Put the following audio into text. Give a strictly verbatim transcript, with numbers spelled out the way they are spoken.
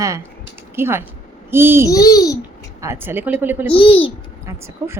হ্যাঁ, কি হয়? ঈদ। ঈদ। আচ্ছা, লেখো লেখো লেখো লেখো। ঈদ। আচ্ছা, খুব।